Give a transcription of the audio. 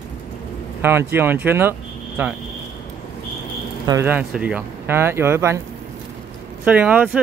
开往基隆圈了，在台北站10里哦。现在有一班402次。